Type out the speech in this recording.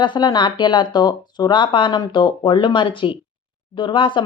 రసల నాట్యాలతో సురాపానంతో ఒళ్ళు మరిచి దుర్వాస.